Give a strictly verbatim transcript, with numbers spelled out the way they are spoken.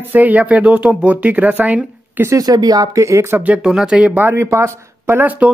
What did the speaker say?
से या फिर दोस्तों भौतिक रसायन, किसी से भी आपके एक सब्जेक्ट होना चाहिए। बारहवीं पास प्लस।